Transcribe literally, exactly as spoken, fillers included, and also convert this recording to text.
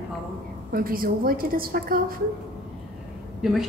Und wieso wollt ihr das verkaufen? Wir möchten